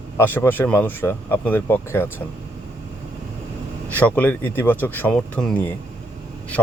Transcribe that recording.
আশেপাশের মানুষরা আপনাদের পক্ষে আছেন। সকলের ইতিবাচক সমর্থন নিয়ে।